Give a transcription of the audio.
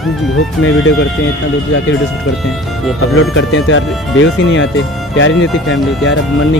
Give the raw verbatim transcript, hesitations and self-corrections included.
धूप में वीडियो करते हैं, इतना दूर जाके वीडियो शूट करते हैं, अपलोड करते हैं, तो यार व्यूज़ ही नहीं आते, प्यार ही नहीं देती फैमिली, तो यार अब मन नहीं।